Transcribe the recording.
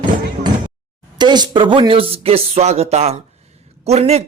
ತೇಜ್ ಪ್ರಭು ನ್ಯೂಸ್ಗೆ ಸ್ವಾಗತ. ಕುರ್ನಿ.